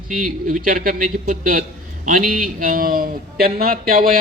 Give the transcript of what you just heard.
विचार करण्याची पद्धत आणि त्यांना त्या वयात.